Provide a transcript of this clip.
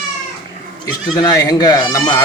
ಇಷ್ಟು ದಿನ ಹೆಂಗೆ ನಮ್ಮ.